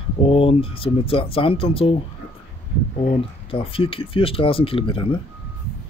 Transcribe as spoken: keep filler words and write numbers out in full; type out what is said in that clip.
Und so mit Sand und so. Und da vier, vier Straßenkilometer, ne?